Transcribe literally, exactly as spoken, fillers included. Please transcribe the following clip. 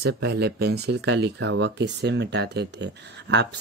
सबसे पहले पेंसिल का लिखा हुआ किससे मिटाते थे? आप।